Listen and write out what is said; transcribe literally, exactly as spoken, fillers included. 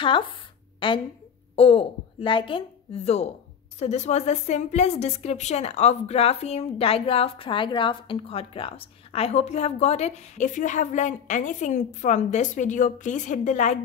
Half and O, like in though. So this was the simplest description of grapheme, digraph, trigraph and quadgraphs. I hope you have got it. If you have learned anything from this video, please hit the like